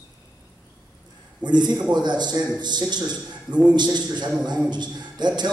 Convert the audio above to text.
When you think about that sentence, knowing six or seven languages, that tells